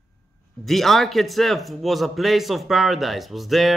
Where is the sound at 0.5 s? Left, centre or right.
Centre.